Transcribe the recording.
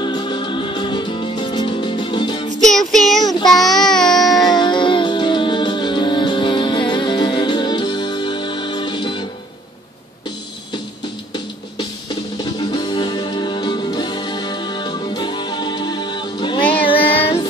Still feeling fine. Well, I'm